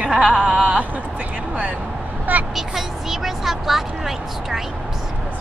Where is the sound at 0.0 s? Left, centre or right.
Right.